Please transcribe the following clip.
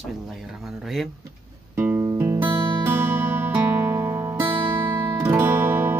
Bismillahirrahmanirrahim.